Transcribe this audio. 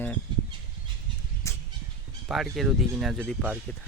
পার্কের ওদিকে না, যদি পার্কে।